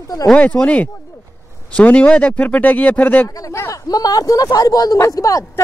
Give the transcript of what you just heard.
ओए सोनी, सोनी ओए देख फिर पिटेगी ये, फिर देख। मैं मार दूं ना, सॉरी बोल दूंगी उसके बाद।